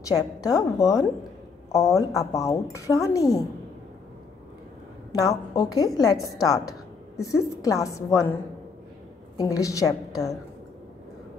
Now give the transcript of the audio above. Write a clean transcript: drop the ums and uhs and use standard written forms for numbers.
Chapter 1, All About Rani. Now, okay, let's start. This is class 1 English chapter.